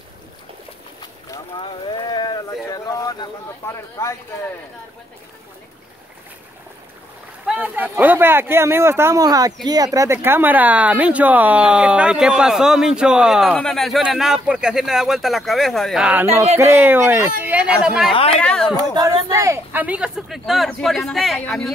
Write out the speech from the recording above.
Vamos a ver a la chelona cuando para el kite. Bueno, pues aquí, amigos, estamos aquí atrás de cámara, Mincho. ¿Y qué pasó, Mincho? Ahorita no me menciones nada porque así me da vuelta la cabeza, viejo. Ah, no creo. Aquí viene lo más esperado. Por usted, amigo suscriptor, por usted, amigo.